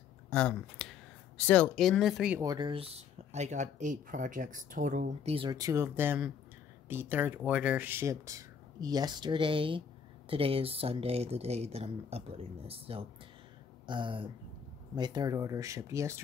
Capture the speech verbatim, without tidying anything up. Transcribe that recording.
Um, so in the three orders, I got eight projects total. These are two of them. The third order shipped yesterday. Today is Sunday, the day that I'm uploading this. So, uh, my third order shipped yesterday.